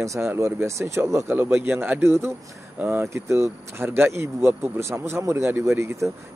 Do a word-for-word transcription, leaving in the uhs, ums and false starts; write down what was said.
Yang sangat luar biasa. InsyaAllah kalau bagi yang ada tu, uh, kita hargai ibu bapa bersama-sama dengan adik-beradik kita.